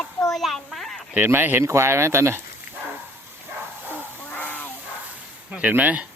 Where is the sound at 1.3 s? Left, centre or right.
Right.